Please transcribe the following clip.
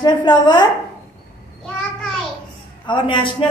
National flower? Our national.